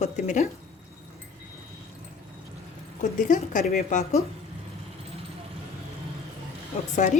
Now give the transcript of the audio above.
కొత్తిమీర, కొద్దిగా కరివేపాకు ఒకసారి.